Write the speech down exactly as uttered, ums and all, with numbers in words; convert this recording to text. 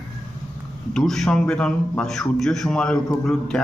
দূর সংবেদন বা সূর্য সমলের উপগ্রহ।